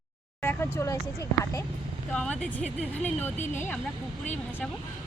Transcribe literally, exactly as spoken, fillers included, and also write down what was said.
এখন চলে এসেছি ঘাটে। তো আমাদের যেহেতু এখানে নদী নেই, আমরা পুকুরেই ভাসাবো।